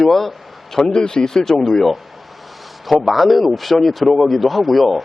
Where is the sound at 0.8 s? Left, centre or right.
Left.